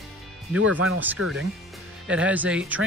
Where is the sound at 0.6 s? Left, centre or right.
Right.